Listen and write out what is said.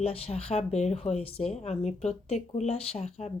শাখা বের হয়েছে। আমি প্রত্যেকগুলা শাখা।